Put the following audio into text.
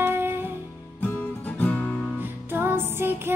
Don't seek.